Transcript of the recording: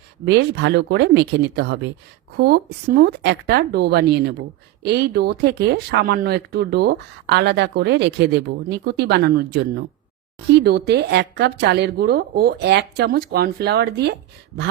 বেশ ভালো করে মেখে নিতে হবে। খুব স্মুথ একটা ডো বানিয়ে নেব। এই ডো থেকে সামান্য একটু ডো আলাদা করে রেখে দেব নিকুতি বানানোর জন্য। কি ডোতে 1 কাপ চালের গুঁড়ো ও 1 চামচ কর্নফ্লাওয়ার দিয়ে।